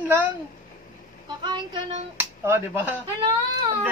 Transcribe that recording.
Lang. Kakain ka ng... Oh, di ba? Ano?